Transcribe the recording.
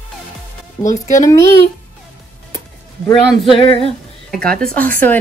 Looks good to me. Bronzer. I got this also in